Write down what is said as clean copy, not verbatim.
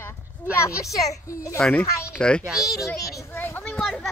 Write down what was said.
Yeah, for sure. It's Tiny? Tiny. Okay. Yeah, itty bitty. Only one of